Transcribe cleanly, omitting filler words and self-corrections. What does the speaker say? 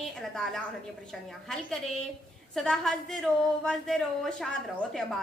अल्लाह ताला उन्हां दियां परेशानियां हल करे। सदा हसदे रहो, वसदे रहो, शाद रहो ते आबाद।